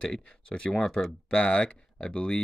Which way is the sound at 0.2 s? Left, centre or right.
Left.